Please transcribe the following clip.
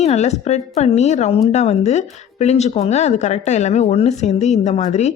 நல்லா ஸ்ப்ரெட் பண்ணி ரவுண்டாக வந்து பிழிஞ்சுக்கோங்க. அது கரெக்டாக எல்லாமே ஒன்று சேர்ந்து இந்த மாதிரி.